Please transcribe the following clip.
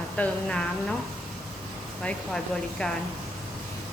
เติมน้ำเนาะ ไว้คอยบริการ